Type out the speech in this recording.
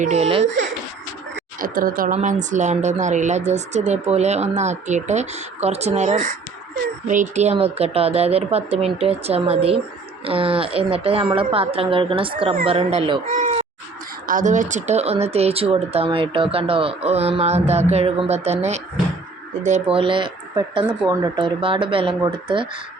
വീഡിയോയിൽ എത്രത്തോളം മനസ്സിലാകണ്ടെന്ന് അറിയില്ല. ജസ്റ്റ് ഇതേപോലെ ഒന്നാക്കിയിട്ട് കുറച്ച് നേരം വെയിറ്റ് ചെയ്യാൻ വെക്കട്ടോ. അതായത് ഒരു 10 മിനിറ്റ് വെച്ചാൽ മതി. എന്നിട്ട് നമ്മൾ പാത്രം കഴുകണ സ്ക്രബ്ബർ ഉണ്ടല്ലോ, അത് വെച്ചിട്ട് ഒന്ന് തേച്ച് കൊടുത്താൽ മതി കേട്ടോ. കണ്ടോ, എന്താ കഴുകുമ്പോൾ തന്നെ ഇതേപോലെ പെട്ടെന്ന് പോകുന്നുണ്ട് കേട്ടോ. ഒരുപാട് ബലം കൊടുത്ത്.